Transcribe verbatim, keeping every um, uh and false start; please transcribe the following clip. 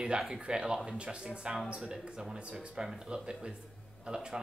That I could create a lot of interesting sounds with it because I wanted to experiment a little bit with electronic.